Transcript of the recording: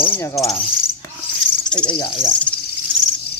Nha các bạn. Ê, dạ.